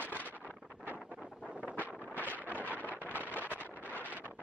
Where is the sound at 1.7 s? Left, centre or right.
Left.